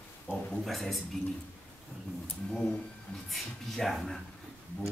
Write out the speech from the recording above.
Or oversize binning, bo ditshipi jaana bo.